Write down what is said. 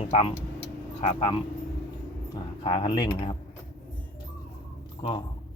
ปั๊ม ขาปั๊ม ขาคันเร่งนะครับ ก็